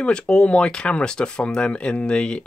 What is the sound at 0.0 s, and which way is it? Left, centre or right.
Speech, centre.